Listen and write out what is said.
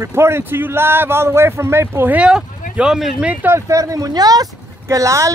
Reporting to you live all the way from Maple Hill. Yo mismito, el Fernie Muñoz, que la